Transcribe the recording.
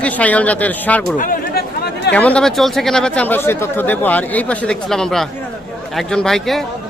শাহিওয়াল জাতের ষাঁড় গরু কেমন দামে চলছে কেনা বেচা আমরা সেই তথ্য দেবো। আর এই পাশে দেখছিলাম আমরা একজন ভাইকে।